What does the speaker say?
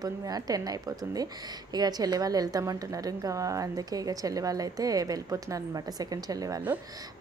10 అయిపోతుంది. ఇక చెల్లి వాళ్ళు వెళ్తామంటున్నారు, ఇంకా అందుకే ఇక చెల్లి వాళ్ళు అయితే వెళ్ళిపోతున్నారు అనమాట, సెకండ్ చెల్లి వాళ్ళు.